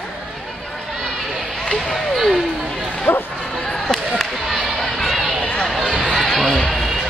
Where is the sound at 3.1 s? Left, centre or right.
Left.